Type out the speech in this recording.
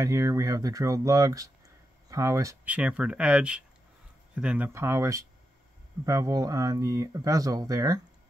Here we have the drilled lugs, polished chamfered edge, and then the polished bevel on the bezel there.